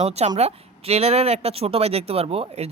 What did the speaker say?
হচ্ছে আমরা ট্রেলারের একটা ছোট ভাই দেখতে পারবো।